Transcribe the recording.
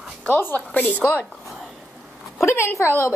Those look pretty good. Put them in for a little bit.